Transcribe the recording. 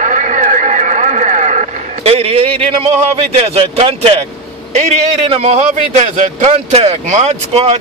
88 in the Mojave Desert, contact. 88 in the Mojave Desert, contact. Mod Squad.